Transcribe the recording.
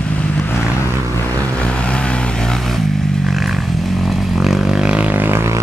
(no speech)